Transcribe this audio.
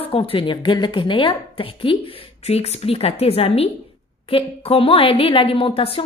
Contenir. قال لك هنايا تحكي, tu expliques à tes amis comment elle est l'alimentation.